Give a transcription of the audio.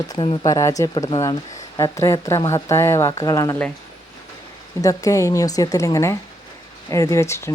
നിന്ന് പരാജയപ്പെടുന്നതാണ്. എത്രയെത്ര മഹത്തായ വാക്കുകളാണല്ലേ. ഇതൊക്കെ ഈ മ്യൂസിയത്തിൽ ഇങ്ങനെ എഴുതി വെച്ചിട്ടുണ്ട്.